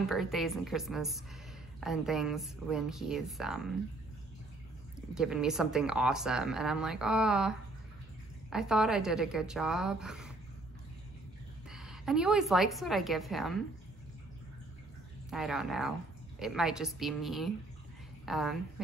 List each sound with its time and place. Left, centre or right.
0.0 s speech: centre
5.1 s speech: centre
11.7 s a woman's voice: centre
15.2 s a woman's voice: centre